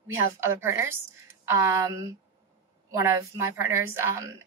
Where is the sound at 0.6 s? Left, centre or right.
Centre.